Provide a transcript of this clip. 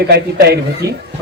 काय ती तयारी होती.